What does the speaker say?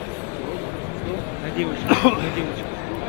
На девочку, на девочку.